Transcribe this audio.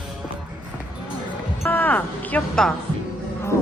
아, 귀엽다.